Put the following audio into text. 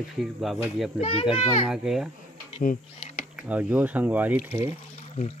फिर बाबा जी अपने विकट बना गया। और जो संगवारी थे।